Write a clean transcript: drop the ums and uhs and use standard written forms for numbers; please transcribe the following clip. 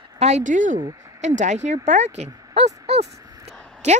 I do, and I hear barking. Arf, arf. Get.